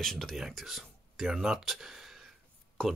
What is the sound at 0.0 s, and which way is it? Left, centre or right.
Speech, centre.